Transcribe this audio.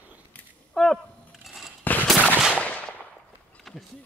Hop. Merci.